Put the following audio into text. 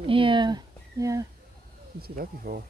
Yeah. Didn't see that before.